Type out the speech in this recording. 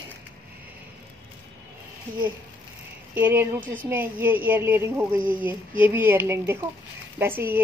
ये aerial roots इसमें ये एयर लेयरिंग हो गई है, ये भी एयर लेयरिंग देखो। वैसे ये।